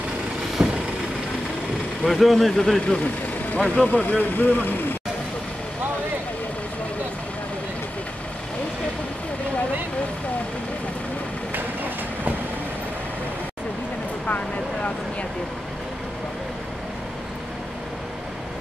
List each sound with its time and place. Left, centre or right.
0.6 s vehicle: centre
2.0 s speech: centre
3.5 s speech: left
11.5 s train: right
14.2 s vehicle: left